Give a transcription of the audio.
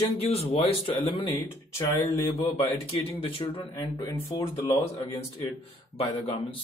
Gives voice to eliminate child labor by educating the children and to enforce the laws against it by the government.